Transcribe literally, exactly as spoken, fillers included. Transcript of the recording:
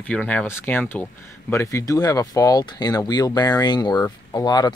If you don't have a scan tool. But if you do have a fault in a wheel bearing, or a lot of